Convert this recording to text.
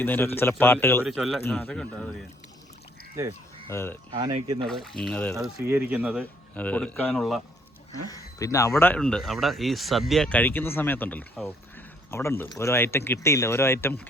ഇതിനൊക്കെ ചില പാട്ടുകൾ. ഒരു ചൊല്ല അതൊക്കെ ഉണ്ട്, അതറിയാം അല്ലേ? അതെ അതെ. ആനയിക്കുന്നത്, അതെ അതെ. അത് സ്വീകരിക്കുന്നത്, കൊടുക്കാനുള്ള. പിന്നെ അവിടെ ഉണ്ട്, അവിടെ ഈ സദ്യ കഴിക്കുന്ന സമയത്തുണ്ടല്ലോ, അവിടെ ഉണ്ട് ഓരോ ഐറ്റം കിട്ടിയില്ല, ഓരോ ഐറ്റം.